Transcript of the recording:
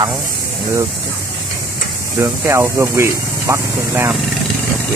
Nướng theo hương vị Bắc Trung Nam.